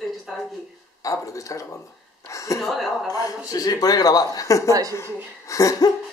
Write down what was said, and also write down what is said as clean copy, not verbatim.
Tienes que estar aquí. Ah, pero que está grabando. Sí, no, le dado a grabar, ¿no? Sí, pone grabar. Vale, sí.